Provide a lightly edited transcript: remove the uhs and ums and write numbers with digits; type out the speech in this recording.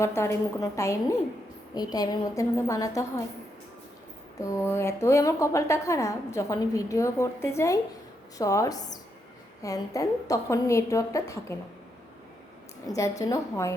আমার তো আর এমনি কোনো টাইম নেই, এই টাইমের মধ্যে আমাকে বানাতে হয়। তো এতই আমার কপালটা খারাপ, যখনই ভিডিও করতে যাই শর্টস হ্যান ত্যান, তখন নেটওয়ার্কটা থাকে না, যার জন্য হয়।